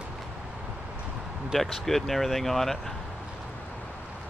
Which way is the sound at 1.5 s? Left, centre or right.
Centre.